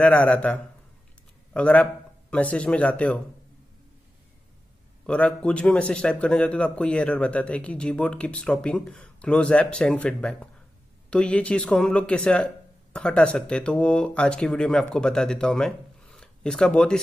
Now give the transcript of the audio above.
Error आ रहा था। अगर आप मैसेज में जाते हो और आप कुछ भी मैसेज टाइप करने जाते हो तो आपको ये एरर बताता है कि Gboard keep stopping, close app, send feedback. तो ये चीज़ को हम लोग कैसे हटा सकते हैं, तो वो आज के वीडियो में आपको बता देता हूँ मैं। इसका बहुत ही